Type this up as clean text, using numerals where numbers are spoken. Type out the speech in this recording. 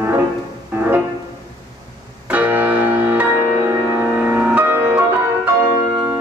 (no speech)